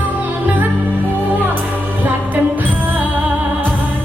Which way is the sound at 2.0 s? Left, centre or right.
Right.